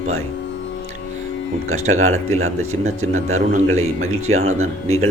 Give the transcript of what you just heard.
உன் கஷ்டகாலத்தில் அந்த சின்ன சின்ன தருணங்களை மகிழ்ச்சியான.